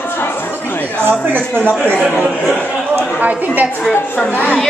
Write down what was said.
I think it's been updated a little bit. I think that's from.